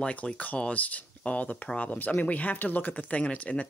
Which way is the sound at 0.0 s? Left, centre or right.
Left.